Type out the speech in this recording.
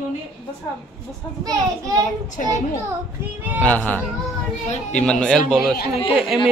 Aha. Emmanuel bolo. Hingke.